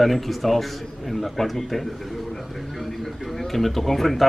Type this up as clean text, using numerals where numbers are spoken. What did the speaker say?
Están enquistados en la 4T, que me tocó enfrentar.